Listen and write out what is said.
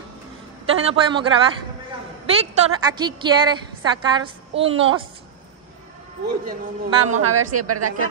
Entonces no podemos grabar. Víctor aquí quiere sacar un oso. Uy, no, no, vamos a ver si es verdad que